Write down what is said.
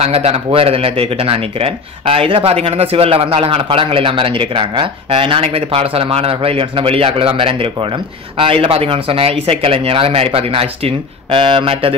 சங்கத்தான புகையிரத நிலையத்துக்கிட்ட நான் நிற்கிறேன். இதில் பார்த்தீங்கன்னா சிவரில் வந்து அழகான படங்கள் எல்லாம் வரைஞ்சிருக்கிறாங்க. நான் நினைக்கிறேன் இது பாடசாலை மாணவர்களோ இல்லைன்னு சொன்னால் வெளியாக்குள்ள தான் வரைஞ்சிருக்கணும். இதில் பார்த்தீங்கன்னு சொன்னால் இசைக்கலைஞர், அதே மாதிரி பார்த்தீங்கன்னா அஸ்டின், மற்றது.